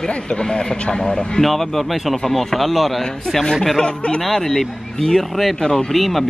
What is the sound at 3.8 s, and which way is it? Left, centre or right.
Speech, left.